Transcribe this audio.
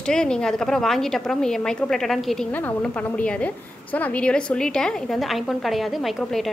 நீங்கள் அதுக்கப்புறம் வாங்கிட்ட அப்புறம் மைக்ரோ பிளேட்டடான்னு கேட்டிங்கன்னா நான் ஒன்றும் பண்ண முடியாது. ஸோ நான் வீடியோவில் சொல்லிட்டேன், இது வந்து ஐம்பொன் கிடையாது, மைக்ரோ பிளேட்டட்.